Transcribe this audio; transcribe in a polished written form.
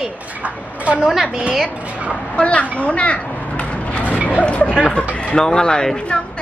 คนนู้นน่ะเบส คนหลังนู้นน่ะ น้องอะไร น้อง